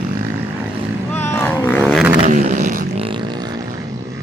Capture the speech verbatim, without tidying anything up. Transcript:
Wow.